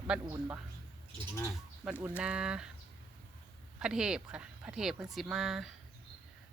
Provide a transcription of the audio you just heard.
บ้านอุ่นบ่ อุ่นหน้า บ้านอุ่นนา พระเทพค่ะ พระเทพเพิ่นสิมา